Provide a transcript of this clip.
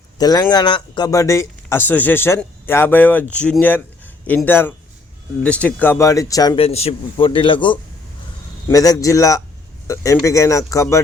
Telangana kabaddi association 50వ junior inter district kabaddi championship పోటీలకు మెదక్ జిల్లా ఎంపికైన కబడ్డీ.